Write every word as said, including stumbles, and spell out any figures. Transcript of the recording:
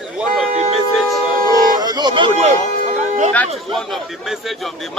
One of the message. That is one of the message of the.